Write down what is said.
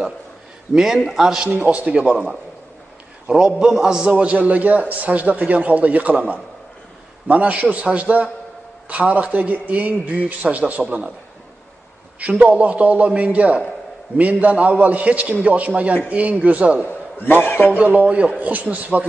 Men arshning ostiga boraman. Robbim azza va jallaga sajda qilgan holda yiqilaman. Mana shu sajda tarixdagi eng buyuk sajda hisoblanadi. Shunda Alloh taolo menga mendan avval hech kimga ochmagan eng go'zal, maqtovga loyiq husn sifat.